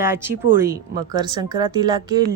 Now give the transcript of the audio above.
तिळाची पोळी मकर संक्रांतीला केली.